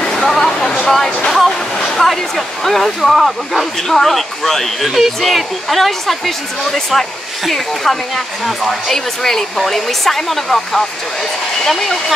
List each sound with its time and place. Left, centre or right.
0.2 s a sound: centre
0.8 s speech: centre
4.8 s speech: centre